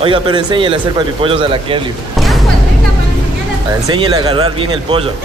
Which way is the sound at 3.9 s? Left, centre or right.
Centre.